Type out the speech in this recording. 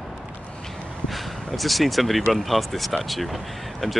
I've just seen somebody run past this statue and